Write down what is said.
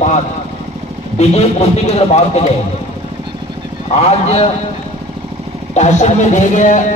5 विजय कुर्ती की अगर बात करें, आज तहसील में दिए गए।